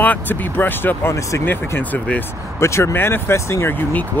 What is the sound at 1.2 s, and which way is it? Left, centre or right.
Speech, left.